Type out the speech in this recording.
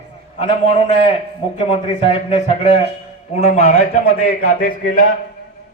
आणि म्हणून मुख्यमंत्री साहेबने सगळ्या पूर्ण महाराष्ट्रामध्ये एक आदेश केला.